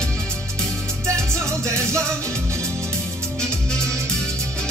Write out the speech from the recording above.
Dance all days long.